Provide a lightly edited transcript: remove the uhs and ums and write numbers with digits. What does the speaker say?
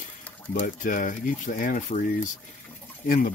But it keeps the antifreeze in the